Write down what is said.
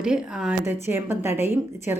ഇത് ചേമ്പും തടയും.